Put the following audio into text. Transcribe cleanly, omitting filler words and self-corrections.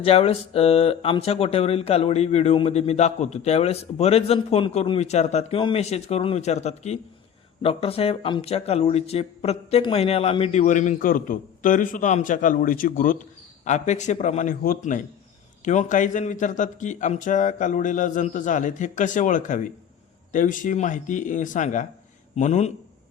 ज्यावेळेस आमच्या गोट्यावरील कालवडी व्हिडिओमध्ये मी दाखवतो, त्यावेळेस बरेच जण फोन करून विचारतात किंवा मेसेज करून विचारतात की डॉक्टर साहेब, आमच्या कालवडीचे प्रत्येक महिन्याला आम्ही डिवर्मिंग करतो, तरीसुद्धा आमच्या कालवडीची ग्रोथ अपेक्षेप्रमाणे होत नाही. किंवा काही जण विचारतात की आमच्या कालवडीला जंत झालेत, हे कसे ओळखावे, त्याविषयी माहिती सांगा म्हणून.